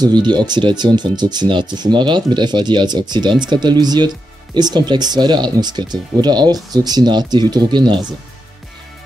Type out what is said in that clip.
Sowie die Oxidation von Succinat zu Fumarat mit FAD als Oxidans katalysiert, ist Komplex 2 der Atmungskette oder auch Succinatdehydrogenase.